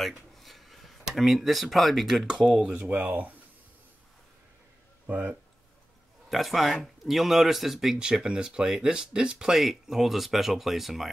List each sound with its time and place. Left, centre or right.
0.0 s speech: centre
2.9 s speech: right
5.0 s speech: centre
6.3 s speech: centre